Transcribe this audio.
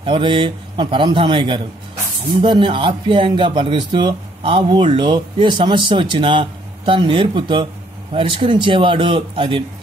ఎవరి? మన పరంధామయ్య గారు. అందరినీ ఆప్యాయంగా పలకరిస్తూ ఆ ఊళ్ళో ఏ సమస్య వచ్చినా తన నేర్పుతో పరిష్కరించేవాడు. అది.